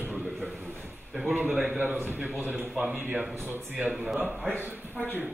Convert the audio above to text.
Pe holul de la intrare o să fie pozele cu familia, cu soția dumneavoastră. Hai să facem.